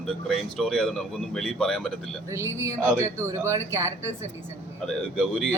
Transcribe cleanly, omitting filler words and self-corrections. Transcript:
Crime story ആയതുകൊണ്ട് നമുക്കൊന്നും വെളിയിൽ പറയാൻ പറ്റത്തില്ല. റിലീവ് ചെയ്യാൻ പറ്റാത്ത ഒരുപാട് ക്യാരക്ടേഴ്സ് ഉണ്ട് ഈ സിനിമയിൽ. അതെ, ഗൗരി.